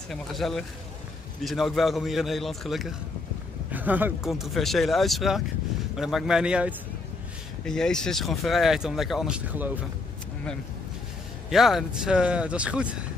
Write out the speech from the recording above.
Helemaal gezellig. Die zijn ook welkom hier in Nederland, gelukkig. Controversiële uitspraak, maar dat maakt mij niet uit. In Jezus is gewoon vrijheid om lekker anders te geloven. Amen. Ja, het was goed.